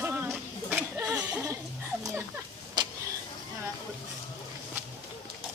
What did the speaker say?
ใช่ไหม